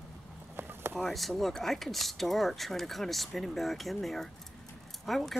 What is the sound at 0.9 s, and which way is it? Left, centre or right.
Speech, centre.